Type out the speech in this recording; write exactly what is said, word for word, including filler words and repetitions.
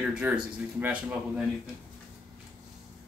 Jerseys. You can match them up with anything.